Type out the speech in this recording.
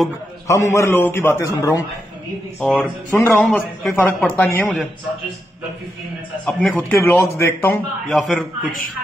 हम उम्र लोगों की बातें सुन रहा हूँ और सुन रहा हूँ, बस कोई फर्क पड़ता नहीं है मुझे। अपने खुद के व्लॉग्स देखता हूँ या फिर कुछ।